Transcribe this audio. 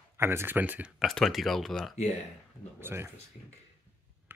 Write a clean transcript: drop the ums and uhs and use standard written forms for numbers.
And it's expensive. That's 20 gold for that. Yeah, not worth it for a skink.